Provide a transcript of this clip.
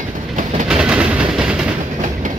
(no speech)